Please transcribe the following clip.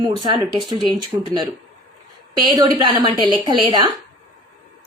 3 సార్లు టెస్టులు చేయించుకుంటున్నారు. పేదోడి ప్రాణం అంటే లెక్క లేదా?